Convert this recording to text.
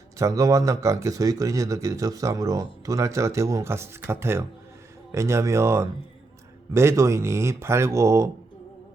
잔금 완납과 함께 소유권 이전 등기도 접수하므로 두 날짜가 대부분 같아요. 왜냐하면 매도인이 팔고